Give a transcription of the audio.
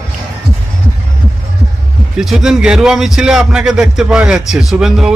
কিছুদিন গেরুয়া মিছিলে আপনাকে দেখতে পাওয়া যাচ্ছে, শুভেন্দুবাবু।